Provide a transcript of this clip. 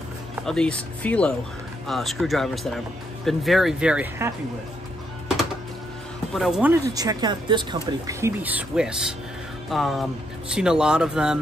Of these Felo screwdrivers that I've been very, very happy with. But I wanted to check out this company, PBSwiss. Seen a lot of them.